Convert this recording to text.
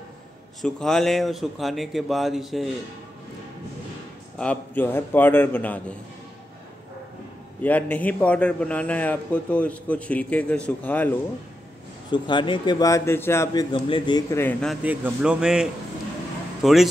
सुखा लें और सुखाने के बाद इसे आप जो है पाउडर बना दें, या नहीं पाउडर बनाना है आपको तो इसको छिलके के सुखा लो। सुखाने के बाद जैसे आप ये गमले देख रहे हैं ना, तो ये गमलों में थोड़ी।